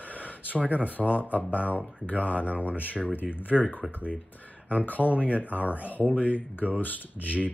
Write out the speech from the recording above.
So I got a thought about God that I want to share with you very quickly, and I'm calling it our Holy Ghost.